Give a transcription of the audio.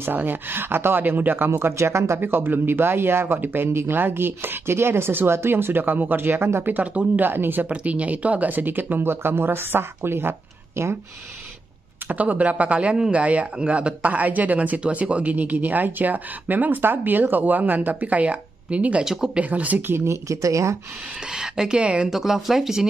Misalnya, atau ada yang udah kamu kerjakan tapi kok belum dibayar, kok dipending lagi. Jadi ada sesuatu yang sudah kamu kerjakan tapi tertunda nih sepertinya, itu agak sedikit membuat kamu resah kulihat ya. Atau beberapa kalian nggak betah aja dengan situasi kok gini-gini aja. Memang stabil keuangan, tapi kayak ini nggak cukup deh kalau segini gitu ya. Oke, untuk love life di sini.